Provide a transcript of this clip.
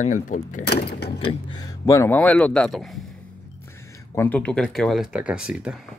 El porqué. ¿Okay? Bueno, vamos a ver los datos. ¿Cuánto tú crees que vale esta casita?